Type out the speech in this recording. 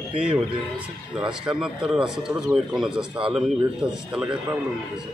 ते होते. असं राजकारणात तर असं थोडंच वैर कोणाचं असतं, आलं म्हणजे भेटतंच, त्याला काही प्रॉब्लेम नाही त्याचा.